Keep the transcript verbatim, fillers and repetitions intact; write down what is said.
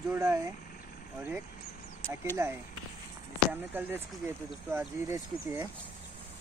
जोड़ा है और एक अकेला है, जिसे हमने कल रेस्क्यू किए थे दोस्तों, आज ही रेस्क्यू किए है।